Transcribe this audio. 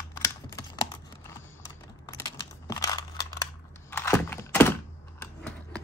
(no speech)